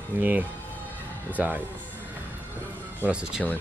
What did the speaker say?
Yeah, it's alright. What else is chilling?